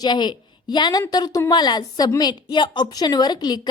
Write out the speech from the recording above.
आहे. यानंतर तुम्हाला सबमिट या ऑप्शनवर क्लिक.